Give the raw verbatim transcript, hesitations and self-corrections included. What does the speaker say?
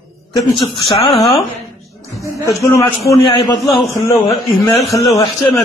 كتنتف في شعرها كتقول لهم عتقوني يا عباد الله، وخلاوها إهمال، خلاوها حتى.